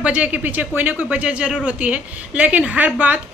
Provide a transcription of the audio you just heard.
वजह के पीछे कोई ना कोई वजह ज़रूर होती है, लेकिन हर बात।